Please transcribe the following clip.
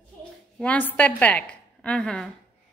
One step back։ Ահա։